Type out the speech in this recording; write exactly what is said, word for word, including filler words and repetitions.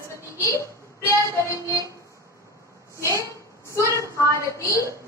सरस्वती की प्रेयर करेंगे। हे सुर भारती।